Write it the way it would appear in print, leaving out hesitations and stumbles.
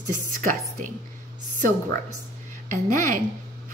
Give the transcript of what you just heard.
Disgusting. So gross. And then